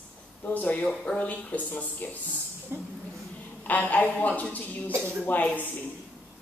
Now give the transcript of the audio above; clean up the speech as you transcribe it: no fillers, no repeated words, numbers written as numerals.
Those are your early Christmas gifts. And I want you to use them wisely.